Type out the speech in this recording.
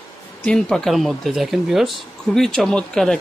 তিন পাকার মধ্যে। দেখেন ভিউয়ার্স, খুবই চমৎকার।